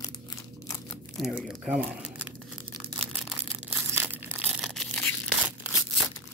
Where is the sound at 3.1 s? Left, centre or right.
Centre.